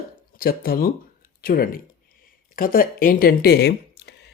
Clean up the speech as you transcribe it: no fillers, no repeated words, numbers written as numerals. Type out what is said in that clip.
చెప్తాను చూడండి. కథ ఏంటంటే,